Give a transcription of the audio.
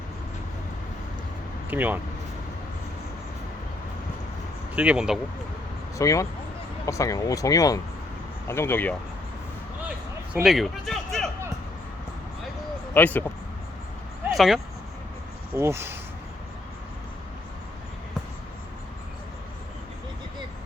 김요한. 길게 본다고? 정희원? 박상현. 오, 정희원 안정적이야. 송대규. 나이스. 박상현? 오.